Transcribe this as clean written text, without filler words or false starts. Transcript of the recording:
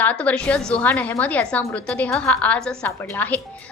7 वर्षीय जोहान अहमद याचा मृतदेह हा आज सापडला आहे.